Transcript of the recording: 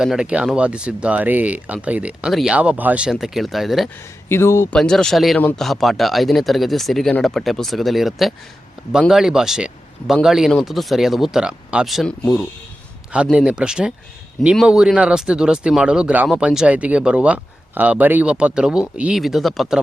ಕನ್ನಡಕ್ಕೆ ಅನುವಾದಿಸಿದ್ದಾರೆ ಅಂತ ಇದೆ. ಅಂದರೆ ಯಾವ ಭಾಷೆ ಅಂತ ಕೇಳ್ತಾ ಇದ್ದಾರೆ. ಇದು ಪಂಜರ ಶಾಲೆ ಎನ್ನುವಂತಹ ಪಾಠ 5ನೇ ತರಗತಿ ಸಿರಿಗನ್ನಡ ಪಠ್ಯಪುಸ್ತಕದಲ್ಲಿ ಇರುತ್ತೆ. ಬಂಗಾಳಿ ಭಾಷೆ, ಬಂಗಾಳಿ ಎನ್ನುವಂಥದ್ದು ಸರಿಯಾದ ಉತ್ತರ, ಆಪ್ಷನ್ 3. 15ನೇ ಪ್ರಶ್ನೆ, ನಿಮ್ಮ ಊರಿನ ರಸ್ತೆ ದುರಸ್ತಿ ಮಾಡಲು ಗ್ರಾಮ ಪಂಚಾಯಿತಿಗೆ ಬರೆಯುವ ಪತ್ರವು ಈ ವಿಧದ ಪತ್ರ.